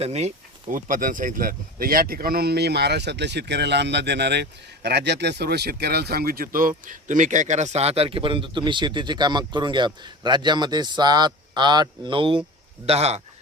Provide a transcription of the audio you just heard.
त्यांनी उत्पादन सांगितलं. तर या ठिकाणून मी महाराष्ट्रातल्या शेतकऱ्याला अंदाज देणार आहे. राज्यातल्या सर्व शेतकऱ्याला सांगू इच्छितो, तुम्ही काय करा, 6 तारखेपर्यंत तुम्ही शेतीचे कामं करून घ्या. राज्यामध्ये 7, 8, 9, 10.